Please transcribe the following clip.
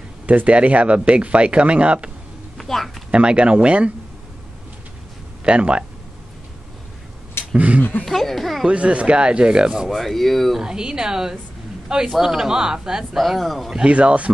Does Daddy have a big fight coming up? Yeah. Am I gonna win? Then what? Who's this guy, Jacob? How are you? He knows. Oh, he's flipping him off. That's nice. He's all